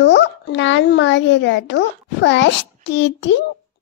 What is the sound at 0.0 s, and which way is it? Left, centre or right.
A child's voice, left.